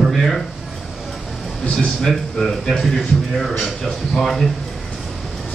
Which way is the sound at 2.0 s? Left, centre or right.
Centre.